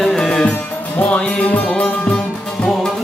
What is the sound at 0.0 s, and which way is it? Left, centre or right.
Music, centre.